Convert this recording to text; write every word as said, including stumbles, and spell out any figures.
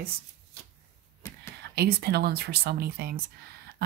I use pendulums for so many things.